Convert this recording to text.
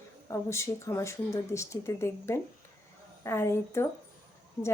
অবশ্যই ক্ষমা সুন্দর দৃষ্টিতে দেখবেন। আর এই তো।